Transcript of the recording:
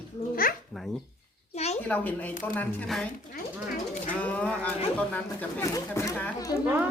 ไหน ไหน ที่เราเห็นไอ้ต้นนั้นใช่ไหม อ๋อต้นนั้นมันจะแพงใช่ไหมคะ